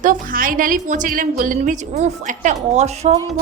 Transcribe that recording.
তো ফাইনালি পৌঁছে গেলাম গোল্ডেন বিচ। উফ, একটা অসম্ভব।